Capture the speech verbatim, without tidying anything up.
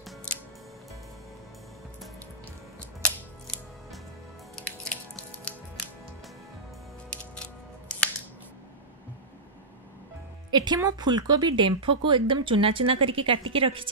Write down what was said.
ଏଠି ମୁଁ ଫୁଲକୋବି ଡେମ୍ଫକୁ ଏକଦମ ଚୁନା ଚୁନା କରିକି କାଟିକି ରଖିଛି।